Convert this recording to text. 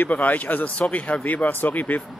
Bereich. Also sorry, Herr Weber, sorry,